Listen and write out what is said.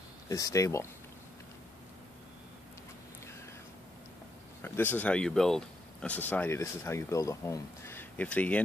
is stable. This is how you build a society. This is how you build a home. If the yin